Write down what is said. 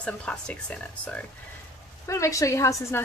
Some plastics in it, so you want to make sure your house is nice.